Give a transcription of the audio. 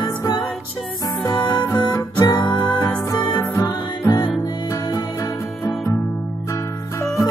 Righteous servant justify many.